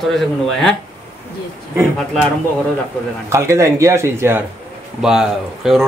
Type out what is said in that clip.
আছে কোনো ভাই, হ্যাঁ? জি, আচ্ছা। পাতলা আরম্ভ করো ডাক্তার দেখানি। কালকে যাইন গিয়া শিলচর বা কেউরর।